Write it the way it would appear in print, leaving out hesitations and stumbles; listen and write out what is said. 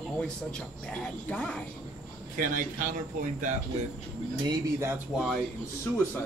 Always such a bad guy? Can I counterpoint that with maybe that's why in Suicide